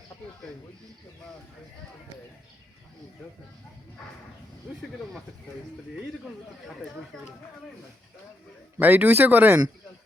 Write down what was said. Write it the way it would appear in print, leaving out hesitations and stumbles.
200 গ্রাম মাছের সাইজ, এইরকম যদি খাটায় 200 গ্রাম। ভাই, একটু উঁচু করেন।